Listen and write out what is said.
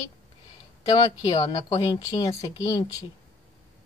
Então, aqui, ó, na correntinha seguinte.